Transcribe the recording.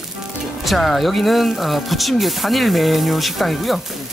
자, 여기는 부침개 단일 메뉴 식당이고요.